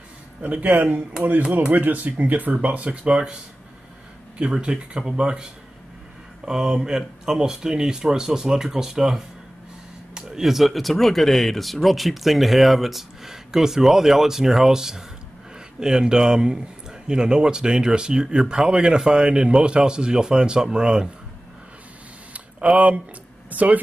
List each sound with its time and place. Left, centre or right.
0.4 s speech: right
4.4 s speech: centre
22.3 s a sound: right
23.5 s speech: right